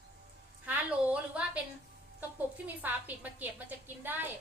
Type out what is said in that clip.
หาโหลหรือว่าเป็นกระปุกที่มีฝาปิดมาเก็บมันจะกินได้